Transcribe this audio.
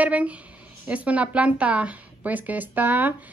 Es una planta pues que está